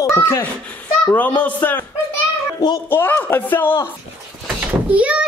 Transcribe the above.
Okay, we're almost there. We're there. Whoa, whoa, I fell off. You.